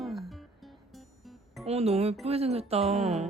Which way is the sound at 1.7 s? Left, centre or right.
Right.